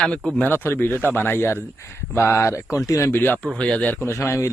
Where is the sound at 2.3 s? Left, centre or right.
Left.